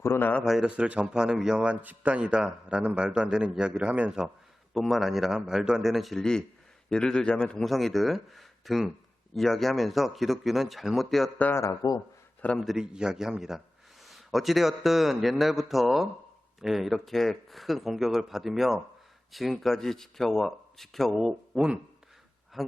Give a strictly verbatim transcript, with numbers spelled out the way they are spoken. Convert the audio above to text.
코로나 바이러스를 전파하는 위험한 집단이다라는 말도 안 되는 이야기를 하면서 뿐만 아니라 말도 안 되는 진리, 예를 들자면 동성애들 등 이야기하면서 기독교는 잘못되었다라고 사람들이 이야기합니다. 어찌되었든 옛날부터 예, 이렇게 큰 공격을 받으며 지금까지 지켜와, 지켜온.